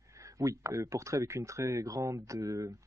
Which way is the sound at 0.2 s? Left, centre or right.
Right.